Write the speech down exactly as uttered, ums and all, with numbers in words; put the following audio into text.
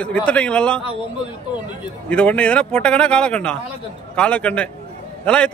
வித்துட்டீங்களா? ஒன்பது வித்தம் ஒன்று. இது ஒன்று. எதனா பொட்டக்கண்ணா காலக்கண்ணா? காலக்கண்ணு. இதெல்லாம்.